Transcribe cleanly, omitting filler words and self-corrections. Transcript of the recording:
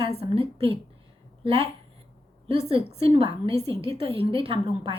การสำนึกผิด และ รู้สึกสิ้นหวังในสิ่งที่ตัวเองได้ทำลงไป